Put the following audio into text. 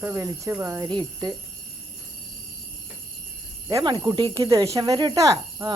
വലിച്ച് വാരിയിട്ട് ഇതേ മണിക്കുട്ടിക്ക് ദേഷ്യം വരും കേട്ടാ.